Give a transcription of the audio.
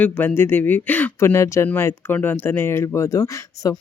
ಬಂದಿದ್ದೀವಿ ಪುನರ್ಜನ್ಮ ಎತ್ಕೊಂಡು ಅಂತಲೇ ಹೇಳ್ಬೋದು. ಸೊ.